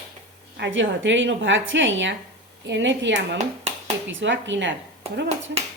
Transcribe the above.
આ જે હથેળીનો ભાગ છે અહીંયા, એનેથી આમ આમ ચેપીશું આ કિનાર, બરાબર છે.